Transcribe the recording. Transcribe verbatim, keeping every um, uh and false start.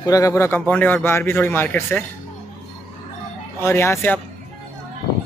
पूरा का पूरा कंपाउंड है और बाहर भी थोड़ी मार्केट्स है। और यहाँ से आप।